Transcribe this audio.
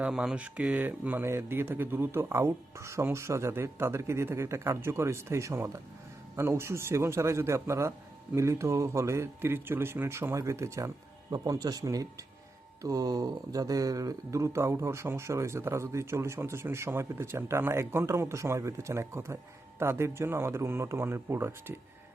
মানুষকে মানে দিয়ে থাকে দ্রুত আউট সমস্যা যাদের, তাদেরকে দিয়ে থাকে একটা কার্যকর স্থায়ী সমাধান। মানে ওষুধ সেবন ছাড়াই যদি আপনারা মিলিত হলে 30-40 মিনিট সময় পেতে চান বা 50 মিনিট, তো যাদের দ্রুত আউট হওয়ার সমস্যা রয়েছে তারা যদি 40-50 মিনিট সময় পেতে চান, টানা 1 ঘন্টার মতো সময় পেতে চান এক কথায়, তাদের জন্য আমাদের উন্নত মানের প্রোডাক্টসটি।